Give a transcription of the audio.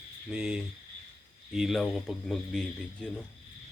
May ilaw kapag magbibideo, no?